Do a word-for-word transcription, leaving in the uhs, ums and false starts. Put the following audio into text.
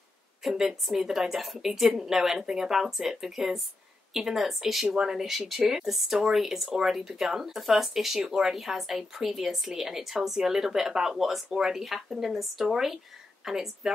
convince me that I definitely didn't know anything about it, because even though it's issue one and issue two, the story is already begun. The first issue already has a previously, and it tells you a little bit about what has already happened in the story, and it's very